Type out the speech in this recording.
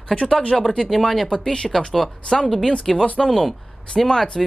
Хочу также обратить внимание подписчиков, что сам Дубинский в основном снимает свои